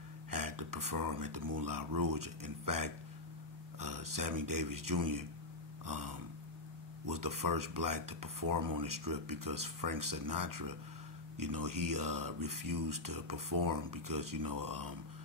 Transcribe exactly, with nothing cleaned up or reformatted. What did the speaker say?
Had to perform at the Moulin Rouge. In fact, uh, Sammy Davis Junior Um, was the first black to perform on the Strip because Frank Sinatra, you know, he uh, refused to perform because, you know, um,